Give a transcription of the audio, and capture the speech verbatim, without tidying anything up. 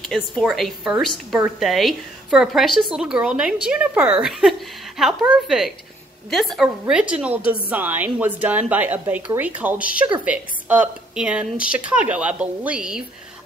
Is for a first birthday for a precious little girl named Juniper. How perfect. This original design was done by a bakery called Sugarfix up in Chicago, I believe.